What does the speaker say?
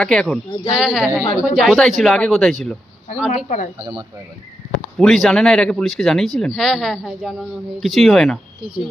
থাকে এখন? হ্যাঁ, এখন কোথায় ছিল আগে? কোথায় ছিল? পুলিশ জানে না? এর আগে পুলিশকে জানিয়েছিলেন? হ্যাঁ, জানানো হয়েছে। কিছুই হয় না। কিছুই।